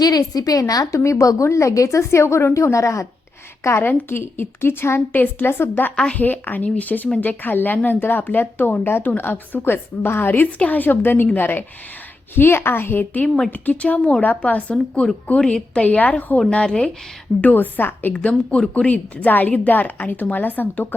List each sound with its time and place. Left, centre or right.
0.6 s a woman's voice: left
3.6 s a woman's voice: left
4.1 s a woman's voice: left
13.2 s speech: centre
13.5 s a woman's voice: left
16.6 s speech: centre
17.4 s a woman's voice: left
18.1 s a woman's voice: left